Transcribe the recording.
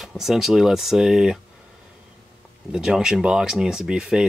Essentially, let's say the junction box needs to be face